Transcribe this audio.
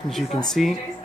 As you can see,